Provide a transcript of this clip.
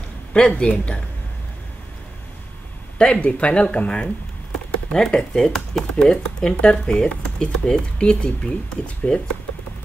Press the enter. Type the final command netsh space interface space TCP space.